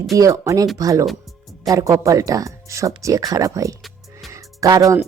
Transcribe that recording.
দিয়ে অনেক ভালো, তার কপালটা সবচেয়ে খারাপ হয়, কারণ।